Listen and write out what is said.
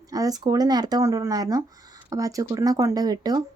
അത് സ്കൂളിൽ നേരത്തെ കൊണ്ടുവിടണമായിരുന്നു. അപ്പോൾ അച്ചുക്കൂട്ടനെ കൊണ്ട് വിട്ടു.